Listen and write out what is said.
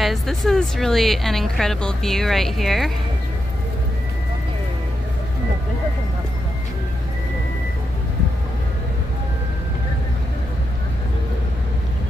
Guys, this is really an incredible view right here.